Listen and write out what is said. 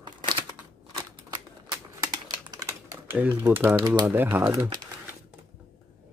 Eles botaram o lado errado.